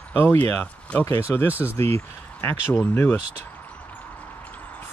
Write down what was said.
Oh yeah. Okay, so this is the actual newest.